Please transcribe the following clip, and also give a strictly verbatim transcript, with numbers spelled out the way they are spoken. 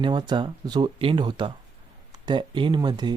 सिनेमाचा जो एंड होता त्या एंडमध्ये.